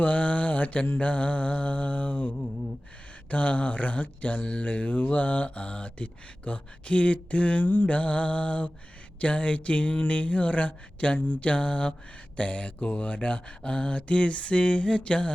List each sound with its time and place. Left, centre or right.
0.0 s music: left
0.9 s mantra: left
4.4 s a sound: left
4.6 s mantra: left
7.6 s music: left
7.9 s mantra: left
13.1 s a sound: left